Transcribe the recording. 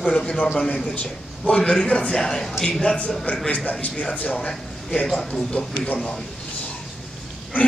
Quello che normalmente c'è. Voglio ringraziare Ignaz per questa ispirazione che è appunto qui con noi.